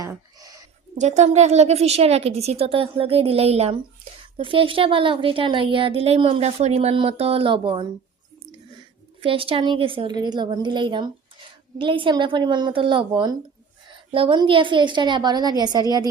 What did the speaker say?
যেহেতু আমরা একলগে ফিসিয়া রাখি দিছি, তত একলগে দিলাইলাম। তো পিয়াজটা ভালা করি টানাইয়া দিলাইমু আমরা পরিমাণ মতো লবণ। পিয়াজ টানি গেছে অলরেডি, লবণ দিলাইলাম। দিলাইছি আমরা পরিমাণ মতো লবণ। লবণ দিয়া পিয়াজটারে আবারও লাড়িয়া চাড়িয়া।